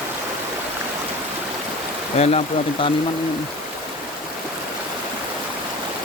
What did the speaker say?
Ayan lang po natin taniman. Ayan.